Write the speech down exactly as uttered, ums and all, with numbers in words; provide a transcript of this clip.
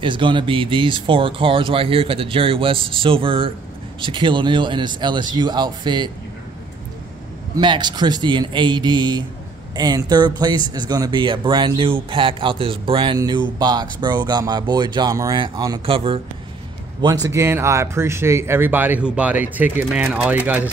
Is gonna be these four cards right here. Got the Jerry West silver, Shaquille O'Neal in his L S U outfit, Max Christie and A D. And third place is gonna be a brand new pack out this brand new box, bro. Got my boy Ja Morant on the cover. Once again, I appreciate everybody who bought a ticket, man. All you guys.